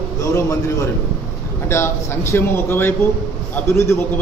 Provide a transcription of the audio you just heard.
గౌరవ మంత్రివర్యులు. అంటే సంక్షేమం ఒకవైపు, అభివృద్ధి ఒకవైపు.